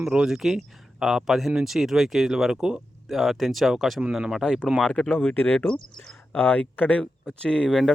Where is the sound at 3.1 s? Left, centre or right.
Centre.